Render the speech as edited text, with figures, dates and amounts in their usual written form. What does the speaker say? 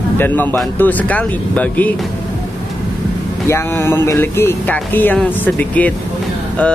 Dan membantu sekali bagi yang memiliki kaki yang sedikit.